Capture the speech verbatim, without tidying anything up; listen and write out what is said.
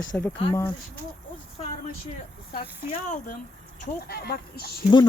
Arkadaşlar bakın mavi. Arkadaşım o, o sarmaşı saksıya aldım. Çok bak Bu.